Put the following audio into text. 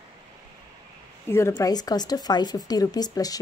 இதோட price cost 550 rupees plus.